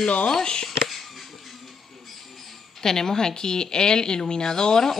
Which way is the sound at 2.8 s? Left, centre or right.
Centre.